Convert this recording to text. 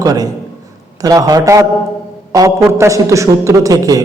করে। তারা হঠাৎ অপ্রত্যাশিত শত্রু থেকে।